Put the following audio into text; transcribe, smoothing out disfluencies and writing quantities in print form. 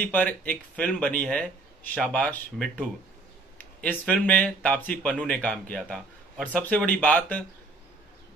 पर एक फिल्म बनी है शाबाश मिट्ठू। इस फिल्म में तापसी पन्नू ने काम किया था और सबसे बड़ी बात,